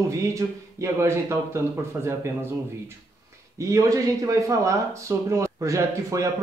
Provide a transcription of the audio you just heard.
Um vídeo e agora a gente está optando por fazer apenas um vídeo. E hoje a gente vai falar sobre um projeto que foi aprovado.